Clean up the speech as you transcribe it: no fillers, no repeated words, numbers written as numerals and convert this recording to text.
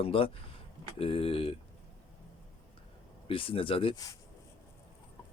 Bilirsiniz necədir?